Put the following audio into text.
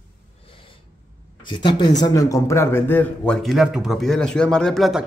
Si estás pensando en comprar, vender o alquilar tu propiedad en la ciudad de Mar del Plata,